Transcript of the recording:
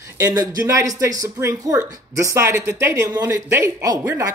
And the United States Supreme Court decided that they didn't want it. We're not